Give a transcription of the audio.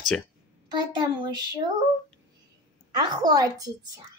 Потому что охотиться.